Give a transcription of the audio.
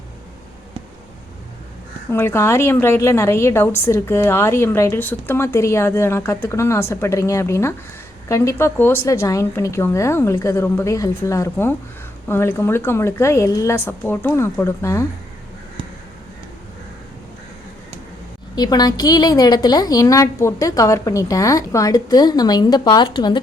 உங்களுக்கு ஆரி எம்ப்ராய்டரியில் நிறைய டவுட்ஸ் இருக்குது, ஆரி எம்ப்ராய்டரி சுத்தமாக தெரியாது, ஆனால் கற்றுக்கணும்னு ஆசைப்படுறீங்க அப்படின்னா கண்டிப்பாக கோர்ஸில் ஜாயின் பண்ணிக்கோங்க. உங்களுக்கு அது ரொம்பவே ஹெல்ப்ஃபுல்லாக இருக்கும். உங்களுக்கு முழுக்க முழுக்க எல்லா சப்போர்ட்டும் நான் கொடுப்பேன். இப்போ நான் கீழே இந்த இடத்துல என்னாட் போட்டு கவர் பண்ணிட்டேன். இப்போ அடுத்து நம்ம இந்த பார்ட் வந்து